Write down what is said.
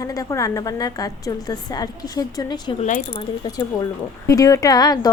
এখানে দেখো রান্নাবান্নার কাজ চলতেছে, আর কিসের জন্য সেগুলাই তোমাদের কাছে বলবো। ভিডিওটা।